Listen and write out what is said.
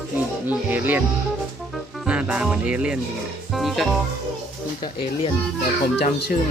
นี่นี่เอเลี่ยน หน้าตาเหมือนเอเลี่ยนจริงอะนี่ก็เอเลี่ยน แต่ผมจำชื่อ